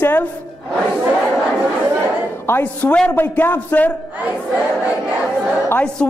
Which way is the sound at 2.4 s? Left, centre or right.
Left.